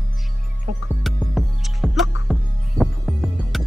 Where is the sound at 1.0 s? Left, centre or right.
Centre.